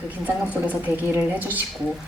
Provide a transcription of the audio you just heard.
그 긴장감 속에서 대기를 해주시고.